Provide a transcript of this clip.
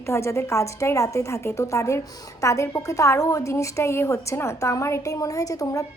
হয়, যাদের কাজটাই রাতে থাকে, তো তাদের তাদের পক্ষে তো আরও জিনিসটা ইয়ে হচ্ছে না। তো আমার এটাই মনে হয় যে তোমরা।